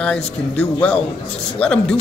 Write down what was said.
Guys can do well, just let them do.